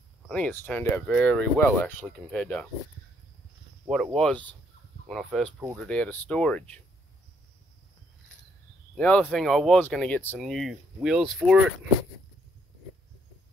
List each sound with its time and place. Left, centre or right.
0.3 s speech: centre
3.9 s speech: centre
8.9 s speech: centre